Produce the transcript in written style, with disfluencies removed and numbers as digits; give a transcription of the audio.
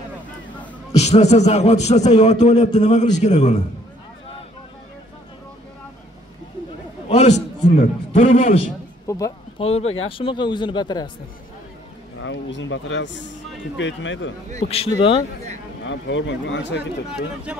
Ushlasa, захват ushlasa yotib olyapti, nima qilish kerak uni? Olish sunnat. Turib olish. Bu powerbank yaxshimi o'zini batareyasi? Ha, o'zini batareyasi ko'pga yetmaydi. Bu kuchlida. Ha, powerbank ancha ketadi.